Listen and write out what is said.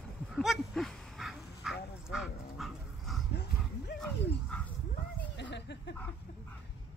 What?